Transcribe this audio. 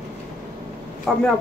अब मैं।